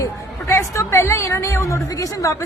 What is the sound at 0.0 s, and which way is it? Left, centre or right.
A woman's voice, left.